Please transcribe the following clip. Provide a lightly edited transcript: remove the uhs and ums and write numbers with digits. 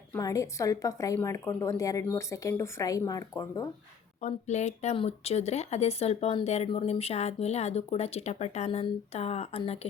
ಮಾಡಿ ಸ್ವಲ್ಪ ಫ್ರೈ ಮಾಡಿಕೊಂಡು ಒಂದು 2-3 ಸೆಕೆಂಡು ಫ್ರೈ ಮಾಡಿಕೊಂಡು ಒಂದು ಪ್ಲೇಟ ಮುಚ್ಚಿದ್ರೆ ಅದೇ ಸ್ವಲ್ಪ ಒಂದು 2-3 ನಿಮಿಷ ಆದಮೇಲೆ ಅದು ಕೂಡ ಚಿಟಪಟ ಅನ್ನಂತ ಅನ್ನೋಕ್ಕೆ.